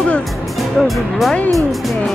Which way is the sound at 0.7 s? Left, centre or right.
Centre.